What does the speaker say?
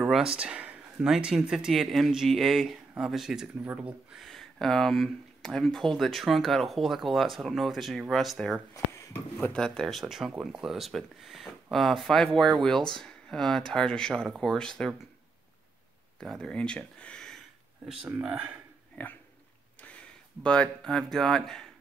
Rust. 1958 MGA. Obviously, it's a convertible. I haven't pulled the trunk out a whole heck of a lot, so I don't know if there's any rust there. Put that there so the trunk wouldn't close. But 5 wire wheels. Tires are shot, of course. They're, God, they're ancient. There's some, yeah. But I've got